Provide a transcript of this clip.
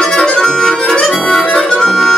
(no speech)